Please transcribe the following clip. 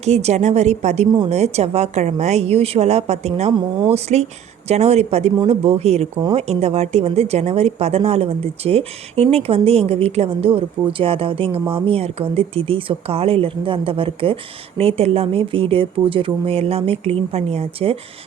ஜனவரி 13 செவ்வாய்க்கிழமை. யூஸ்வலாக பார்த்திங்கன்னா மோஸ்ட்லி ஜனவரி 13 போகி இருக்கும். இந்த வாட்டி வந்து ஜனவரி 14 வந்துச்சு. இன்றைக்கி வந்து எங்கள் வீட்டில் வந்து ஒரு பூஜை, அதாவது எங்கள் மாமியாருக்கு வந்து திதி. ஸோ காலையிலேருந்து அந்த ஒர்க்கு. நேற்று எல்லாமே வீடு பூஜை ரூமு எல்லாமே க்ளீன் பண்ணியாச்சு.